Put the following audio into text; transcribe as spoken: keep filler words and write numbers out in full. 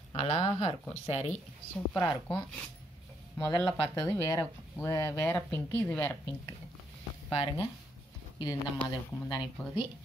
அழகாக இருக்கும் சாரி, சூப்பராக இருக்கும். முதல்ல பார்த்தது வேறு வேறு பிங்க்கு, இது வேறு பிங்க்கு. பாருங்கள், இது இந்த மாதிரி இருக்கும் முந்தானை பகுதி.